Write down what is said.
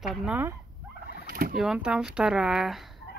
Одна, и вон там вторая.